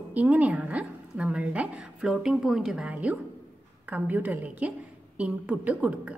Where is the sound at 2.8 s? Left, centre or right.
Centre.